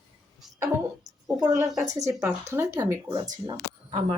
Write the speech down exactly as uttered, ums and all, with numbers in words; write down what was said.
এবং উপরওয়ালার কাছে যে প্রার্থনাটা আমি করেছিলাম আমার।